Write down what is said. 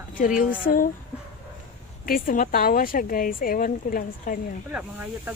Seryoso. Guys, tumatawa siya, guys. Ewan ko lang sa kanya. Wala, mga yutag.